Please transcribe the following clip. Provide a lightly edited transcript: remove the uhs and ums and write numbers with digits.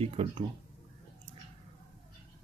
Equal to.